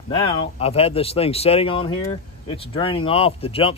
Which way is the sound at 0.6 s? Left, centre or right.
Centre.